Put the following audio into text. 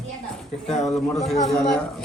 কেকটা হলো মোটরসাইকেল।